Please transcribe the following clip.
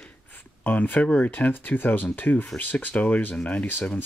On February 10th, 2002 for $6.97.